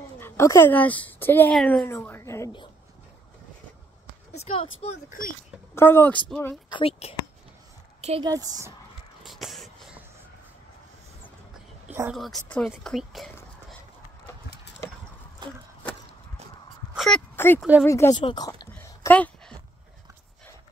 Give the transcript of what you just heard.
Okay, guys, today I don't know what we're gonna do. Let's go explore the creek. We're gonna go explore the creek. Okay, guys. We gotta go explore the creek. Creek, whatever you guys want to call it. Okay?